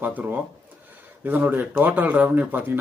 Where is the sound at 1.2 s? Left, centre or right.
Right.